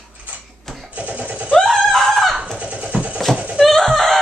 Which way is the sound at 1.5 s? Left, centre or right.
Centre.